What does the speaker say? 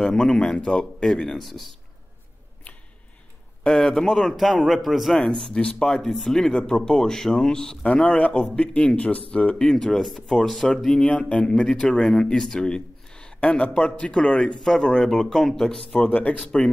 monumental evidences. The modern town represents, despite its limited proportions, an area of big interest for Sardinian and Mediterranean history, and a particularly favorable context for the